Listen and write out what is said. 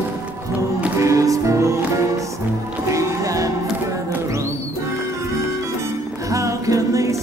Hocus pocus, paint and feather 'em. How can they